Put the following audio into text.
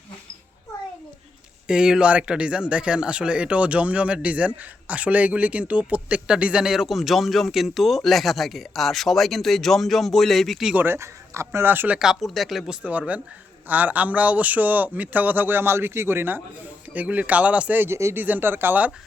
এই হলো আরেকটা ডিজাইন, দেখেন আসলে এটাও জমজমের ডিজাইন। আসলে এগুলি কিন্তু প্রত্যেকটা ডিজাইনে এরকম জমজম কিন্তু লেখা থাকে, আর সবাই কিন্তু এই জমজম বইলেই বিক্রি করে। আপনারা আসলে কাপড় দেখলে বুঝতে পারবেন। আর আমরা অবশ্য মিথ্যা কথা কইয়া মাল বিক্রি করি না। এগুলির কালার আছে, এই যে এই ডিজাইনটার কালার।